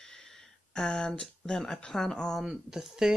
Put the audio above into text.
And then I plan on the